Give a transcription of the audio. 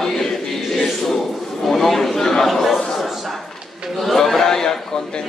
Dirti, Gesù, un'ultima cosa. Dovrai accontentare.